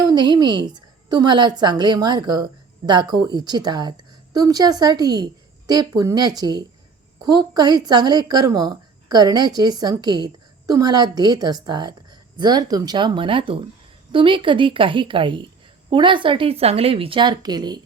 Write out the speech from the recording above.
नेहमीच तुम्हाला चांगले मार्ग दाखवू इच्छितात. तुमच्यासाठी ते पुण्याचे खूप काही चांगले कर्म करण्याचे संकेत तुम्हाला देत असतात. जर तुमच्या मनातून तुम्ही कधी काही काळी कुणासाठी चांगले विचार केले.